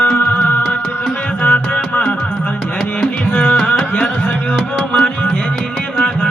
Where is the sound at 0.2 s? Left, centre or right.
Left.